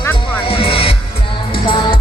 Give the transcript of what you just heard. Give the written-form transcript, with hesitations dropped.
นคร